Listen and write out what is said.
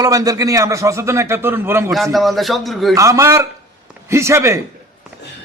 পোলাপানদেরকে নিয়ে আমরা সচেতন একটা তরুণ ফোরাম করছি। সব দূর। আমার হিসাবে।